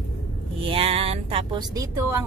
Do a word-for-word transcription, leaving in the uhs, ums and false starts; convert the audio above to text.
Yan. Tapos dito ang